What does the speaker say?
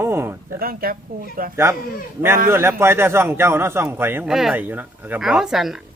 จะต้องจับคู่ตัว จับแม่นอยู่แล้วปล่อยแต่ซ่องเจ้าเนาะซ่องข่อยยังบ่ได้อยู่เนาะก็บอก เอาสัน